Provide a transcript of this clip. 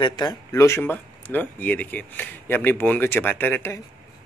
रहता है। लो सिम्बा लो, ये देखिए ये अपनी बोन को चबाता रहता है।